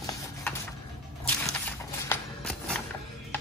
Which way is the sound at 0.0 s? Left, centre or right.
Centre.